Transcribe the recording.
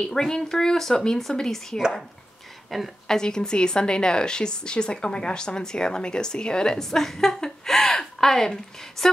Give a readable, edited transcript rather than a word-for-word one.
Ringing through, so it means somebody's here. And as you can see, Sunday knows. She's like, oh my gosh, someone's here. Let me go see who it is. So